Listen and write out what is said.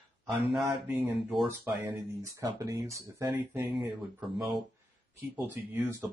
I'm not being endorsed by any of these companies. If anything, it would promote people to use the